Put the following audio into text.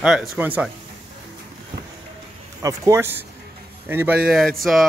All right, let's go inside. Of course, anybody that's